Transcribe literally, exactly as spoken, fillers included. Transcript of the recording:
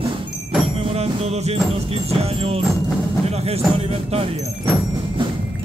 Conmemorando doscientos quince años de la gesta libertaria.